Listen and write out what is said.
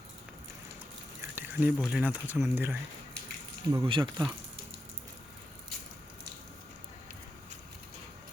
या ठिकाणी भोलेनाथाचं मंदिर आहे, बघू शकता.